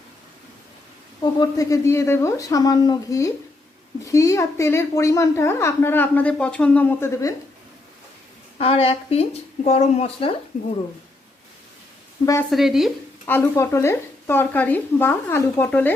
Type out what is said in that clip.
ওপর থেকে দিয়ে দেব সামান্য ঘি। ঘি আর তেলের পরিমাণটা আপনারা আপনাদের পছন্দ মতো দেবেন। আর 1 পিঞ্চ গরম মশলার গুঁড়ো। ব্যাস, রেডি আলু পটলের তরকারি বা আলু পটলের।